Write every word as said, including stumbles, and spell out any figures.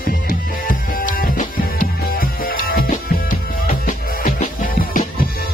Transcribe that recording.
(no speech)